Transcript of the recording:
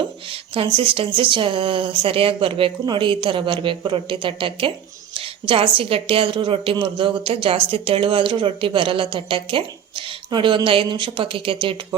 Consistency ಸರಿಯಾಗಿ ಬರಬೇಕು. ನೋಡಿ, ಈ ಥರ ಬರಬೇಕು ರೊಟ್ಟಿ ತಟ್ಟಕ್ಕೆ. ಜಾಸ್ತಿ ಗಟ್ಟಿಯಾದರೂ ರೊಟ್ಟಿ ಮುರಿದೋಗುತ್ತೆ, ಜಾಸ್ತಿ ತೆಳುವಾದರೂ ರೊಟ್ಟಿ ಬರಲ್ಲ ತಟ್ಟಕ್ಕೆ. ನೋಡಿ, ಒಂದು 5 ನಿಮಿಷ ಪಕ್ಕಕ್ಕೆ ಎತ್ತಿ.